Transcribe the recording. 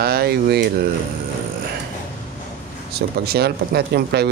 Flywheel. So pag sinalpak natin yung flywheel,